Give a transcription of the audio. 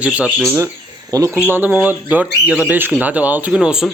Cips adlı ürünü. Onu kullandım ama 4 ya da 5 günde, hadi 6 gün olsun.